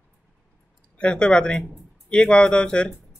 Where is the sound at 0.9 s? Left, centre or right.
Centre.